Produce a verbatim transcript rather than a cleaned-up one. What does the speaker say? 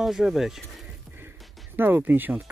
Może być. Znowu pięćdziesiąt.